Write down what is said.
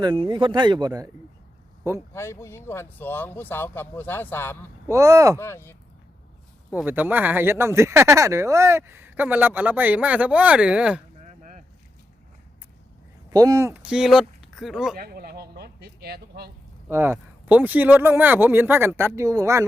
นั่นมีคนไทยอยู่บ่น่ะ ผม ไทยผู้หญิงก็หันสองผู้สาวกัมพูชาสาม โอ้ มาอีก บ่เป็นตามาหาเฮ็ดน้ำเสียเด้อโอ้ยเข้ามารับอะไรไปมาซะบ่เด้อ มามา ผมขี่รถคือ เสียงคนละห้องนอนติดแอร์ทุกห้อง เออผมขี่รถลงมา ผมเห็นพากันตัดอยู่เมื่อวาน